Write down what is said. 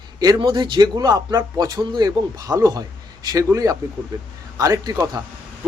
এর মধ্যে যেগুলো আপনার পছন্দ এবং ভালো হয় সেগুলোই আপনি করবেন। আরেকটি কথা,